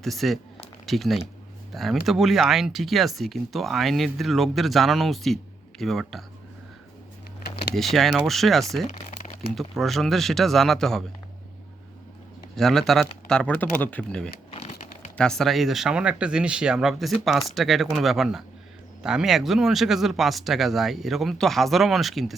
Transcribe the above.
করতেছে ঠিক নাই। তা আমি তো বলি আইন ঠিকই আছে, কিন্তু আইনের লোকদের জানানো উচিত এই ব্যাপারটা। দেশে আইন অবশ্যই আছে, কিন্তু প্রশাসনদের সেটা জানাতে হবে। জানালে তারা তারপরে তো পদক্ষেপ নেবে। তাছাড়া এই যে সামান্য একটা জিনিসই আমরা ভাবতেছি 5 টাকা, এটা কোনো ব্যাপার না। তা আমি একজন মানুষের কাছে যদি 5 টাকা যাই, এরকম তো হাজারো মানুষ কিনতেছে।